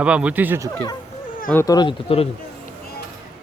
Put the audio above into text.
아빠 물티슈 줄게. 아이고, 떨어진다, 떨어진다.